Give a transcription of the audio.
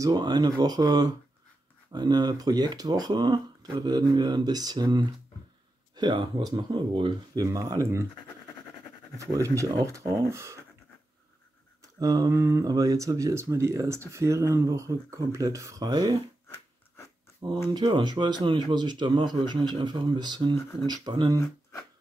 So eine Woche, eine Projektwoche. Da werden wir ein bisschen, ja, was machen wir wohl? Wir malen. Da freue ich mich auch drauf. Aber jetzt habe ich erstmal die erste Ferienwoche komplett frei. Und ja, ich weiß noch nicht, was ich da mache. Wahrscheinlich einfach ein bisschen entspannen.